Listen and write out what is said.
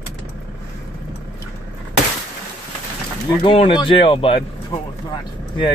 You're going to jail, bud. No, I'm not. Yeah,